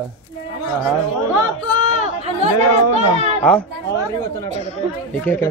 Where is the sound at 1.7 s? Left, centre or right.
Right.